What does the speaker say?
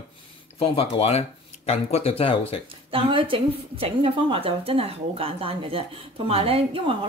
方法嘅話咧，近骨就真係好食。但係佢整整嘅方法就真係好簡單嘅啫，同埋咧，因為可